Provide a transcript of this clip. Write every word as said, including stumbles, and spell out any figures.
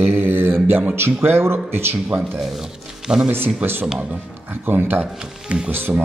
E abbiamo cinque euro e cinquanta euro. Vanno messi in questo modo, a contatto in questo modo.